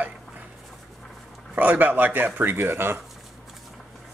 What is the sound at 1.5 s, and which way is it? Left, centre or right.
A man's voice, right.